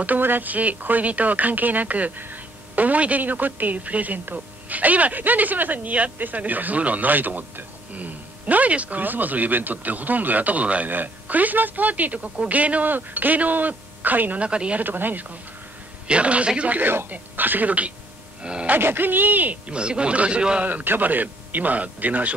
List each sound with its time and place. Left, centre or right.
0.0 s speech: right
14.8 s speech: right
16.1 s speech: right
18.4 s a sound: centre
18.7 s speech: right
19.7 s a man's voice: centre
20.6 s speech: right